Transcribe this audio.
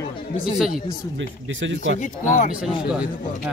বিশ্বজিৎ। বিশ্বজিৎ কর। হ্যাঁ, বিশ্বজিৎ কর। হ্যাঁ।